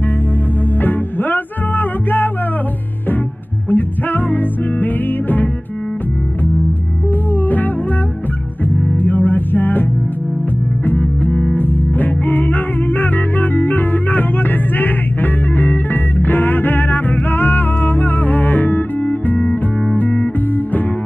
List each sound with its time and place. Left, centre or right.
0.8 s music: left
3.7 s music: left
7.4 s music: left
10.9 s music: left